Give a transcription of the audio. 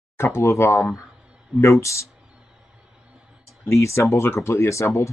Couple of notes. These cymbals are completely assembled.